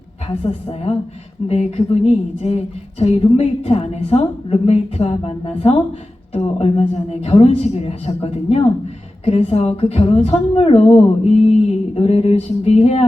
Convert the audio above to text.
봤었어요. 근데 그분이 이제 저희 룸메이트 안에서 룸메이트와 만나서 또 얼마 전에 결혼식을 하셨거든요. 그래서 그 결혼 선물로 이 노래를 준비해야